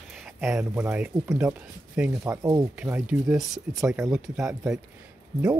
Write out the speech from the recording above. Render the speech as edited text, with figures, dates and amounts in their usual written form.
And when I opened up the thing, I thought, oh, can I do this? It's like I looked at that and thought, no.